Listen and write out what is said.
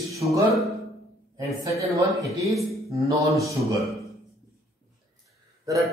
Sugar and second one, it is non-sugar. There are